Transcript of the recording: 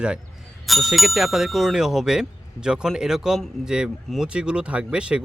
যায়। তো সেক্ষেত্রে আপনাদের করণীয় হবে, যখন এরকম যে মুচিগুলো থাকবে সেগুলো।